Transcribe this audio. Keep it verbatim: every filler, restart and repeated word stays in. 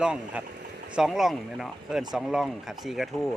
ล่องครับสองล่องเนี่ยเนาะเอิ้นสองล่องครับสี่กระทู้